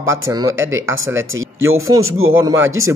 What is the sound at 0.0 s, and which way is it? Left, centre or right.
Speech, centre.